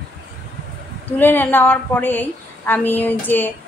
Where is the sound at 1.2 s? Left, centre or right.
Centre.